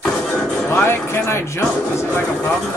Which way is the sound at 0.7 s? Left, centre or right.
Left.